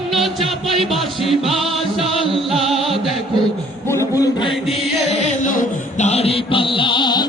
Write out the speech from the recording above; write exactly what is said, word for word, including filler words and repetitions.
চাপাই বাসি মাশাআল্লাহ, দেখো বুলবুল ভাই নিয়ে এলো দাড়ি পাল্লা।